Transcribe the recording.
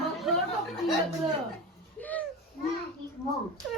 मग.